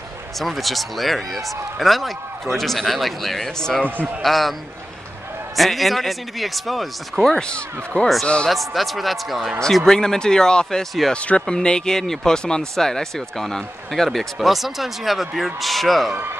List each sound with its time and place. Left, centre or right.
0.4 s speech: centre
5.6 s speech: centre
7.3 s speech: centre
8.5 s speech: centre
11.1 s speech: left; by 16.2 s centre